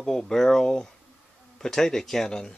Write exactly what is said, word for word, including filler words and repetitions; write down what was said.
Double barrel potato cannon.